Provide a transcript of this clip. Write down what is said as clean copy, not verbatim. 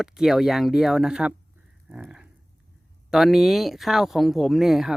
เกี่ยวอย่างเดียวนะครับ ตอนนี้ข้าวของผมเนี่ยครับ